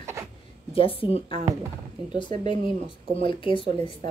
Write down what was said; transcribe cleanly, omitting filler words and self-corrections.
Ya sin agua. Entonces venimos, como el queso le está